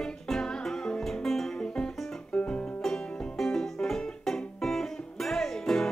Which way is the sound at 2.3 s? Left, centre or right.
Left.